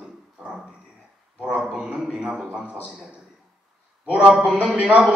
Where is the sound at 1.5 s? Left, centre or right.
Centre.